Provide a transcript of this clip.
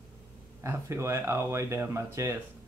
I feel that all the way down my chest.